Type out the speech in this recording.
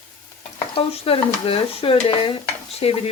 Havuçlarımızı şöyle çeviriyoruz.